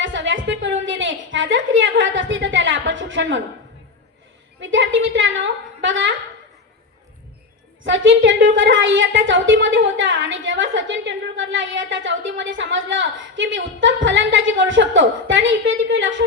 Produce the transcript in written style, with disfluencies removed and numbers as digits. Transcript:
असं व्यासपीठ मिळवून देणे, ह्या जर क्रिया घडत असतील तर त्याला आपण शिक्षण म्हणू. विद्यार्थी मित्रांनो, बघा, सचिन तेंडुलकर हा इयत्ता चौथीमध्ये होता आणि जेव्हा सचिन तेंडुलकरला इयत्ता चौथीमध्ये समजलं की मी उत्तम फलंदाजी करू शकतो, त्याने इकडे तिकडे लक्ष.